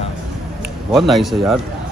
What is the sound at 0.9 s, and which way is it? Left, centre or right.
Speech, centre.